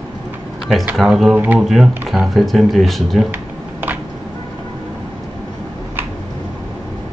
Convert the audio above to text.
Evet, kadro bul diyor. Kıyafetini değiştir diyor.